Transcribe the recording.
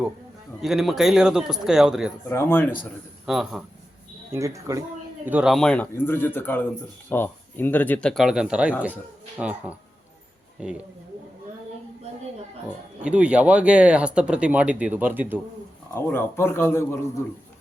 ಈಗ ನಿಮ್ಮ ಕೈಲಿರೋದು ಪುಸ್ತಕ ಯಾವ್ದು ರೀ ಅದು? ರಾಮಾಯಣ ಸರ್ ಇದು. ಹಾಂ ಹಾಂ, ಹಿಂಗೆ ಇಟ್ಕೊಳ್ಳಿ. ಇದು ರಾಮಾಯಣ. ಇಂದ್ರಜಿತ ಕಾಳಗಂತ. ಹಾಂ, ಇಂದ್ರಜಿತ್ತ ಕಾಳ್ಗಂತಾರ ಇದಕ್ಕೆ. ಹಾಂ ಹಾಂ, ಹೀಗೆ. ಓ, ಇದು ಯಾವಾಗ ಹಸ್ತಪ್ರತಿ ಮಾಡಿದ್ದು, ಇದು ಬರೆದಿದ್ದು? ಅವ್ರ ಅಪ್ಪರ ಕಾಲದಾಗ ಬರೆದ್ರು.